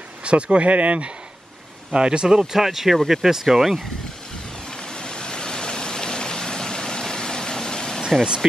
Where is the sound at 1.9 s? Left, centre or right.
Right.